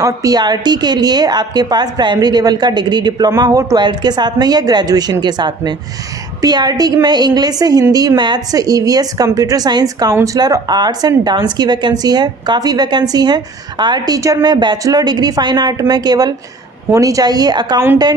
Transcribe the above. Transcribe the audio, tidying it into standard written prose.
और पीआरटी के लिए आपके पास प्राइमरी लेवल का डिग्री डिप्लोमा हो 12th के साथ में या ग्रेजुएशन के साथ में। पीआरटी में English, Hindi, maths, EVS, computer science, counsellor, arts and dance की वैकेंसी है, काफ़ी वैकेंसी है। आर्ट टीचर में bachelor degree fine art में केवल होनी चाहिए। अकाउंटेंट।